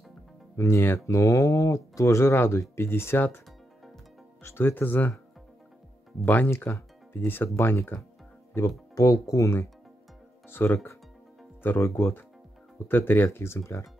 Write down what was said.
Нет, но тоже радует. 50. Что это за баника? 50 баника. Либо полкуны. 42 год. Вот это редкий экземпляр.